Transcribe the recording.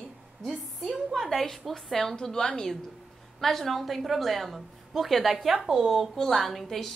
De 5 a 10% do amido. Mas não tem problema, porque daqui a pouco, lá no intestino,